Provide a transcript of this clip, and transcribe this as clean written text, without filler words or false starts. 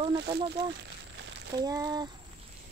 Na talaga. Kaya.